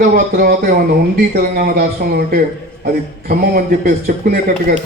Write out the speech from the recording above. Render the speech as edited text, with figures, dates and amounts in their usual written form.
హైదరాబాద్ తర్వాత ఏమన్నా ఉంది తెలంగాణ రాష్ట్రంలో అంటే అది ఖమ్మం అని చెప్పేసి చెప్పుకునేటట్టుగా.